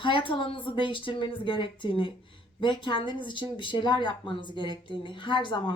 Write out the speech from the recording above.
Hayat alanınızı değiştirmeniz gerektiğini ve kendiniz için bir şeyler yapmanız gerektiğini her zaman.